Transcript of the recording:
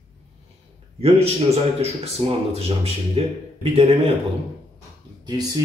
Yön için özellikle şu kısmı anlatacağım şimdi. Bir deneme yapalım. DC.